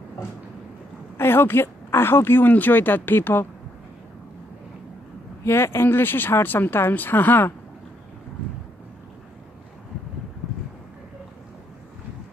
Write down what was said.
I hope you enjoyed that, people. Yeah, English is hard sometimes. Haha.